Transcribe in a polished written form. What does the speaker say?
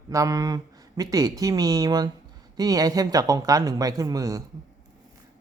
นำมิติที่มีไอเทมจากกองการ์ดหนึ่งใบขึ้นมือ